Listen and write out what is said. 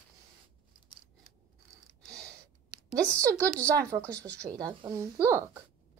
This is a good design for a Christmas tree, though. I mean, look.